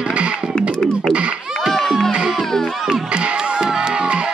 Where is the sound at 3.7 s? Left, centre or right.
Right.